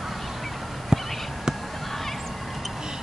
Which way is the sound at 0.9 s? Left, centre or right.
Right.